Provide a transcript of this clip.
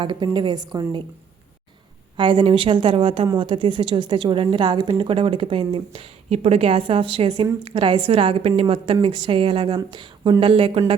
రాగిపిండి వేసుకోండి. 5 నిమిషాల తర్వాత మూత తీసి చూస్తే చూడండి, రాగిపిండి కూడా ఉడికిపోయింది. ఇప్పుడు గ్యాస్ ఆఫ్ చేసి రైసు రాగిపిండి మొత్తం మిక్స్ అయ్యేలాగా ఉండలు లేకుండా.